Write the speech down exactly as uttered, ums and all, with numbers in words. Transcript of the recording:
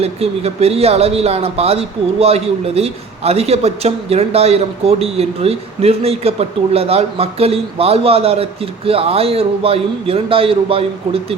மிகப்பெரிய அளவிலான பாதிப்பு உருவாகியுள்ளது. அதிகபட்சம் இரண்டாயிரம் கோடி என்று நிர்ணயிக்கப்பட்டுள்ளதால் மக்களின் வாழ்வாதாரத்திற்கு ஆயிரம் ரூபாயும் இரண்டாயிரம் ரூபாயும் கொடுத்து.